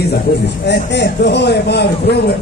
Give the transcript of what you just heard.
Iza, kužiš. To je mali problem.